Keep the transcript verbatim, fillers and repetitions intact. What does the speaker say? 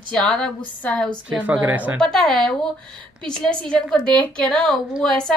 ज्यादा गुस्सा है उसके सिर्फ अंदर। वो अग्रेशन। पता है, वो पिछले सीजन को देख के ना वो ऐसा।